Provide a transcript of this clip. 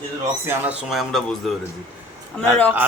Roxie আনার সময় আমরা বুঝতে পেরেছি। আমরা রক্সি।